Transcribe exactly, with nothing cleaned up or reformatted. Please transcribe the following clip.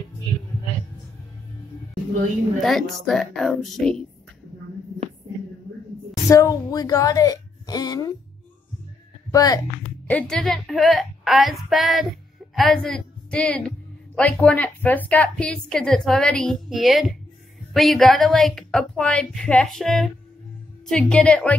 That's the L shape. So we got it in, but it didn't hurt as bad as it did like when it first got pierced, because it's already healed. But you gotta like apply pressure to get it like.